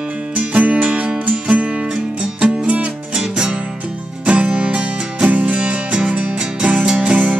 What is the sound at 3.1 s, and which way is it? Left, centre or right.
Music, centre.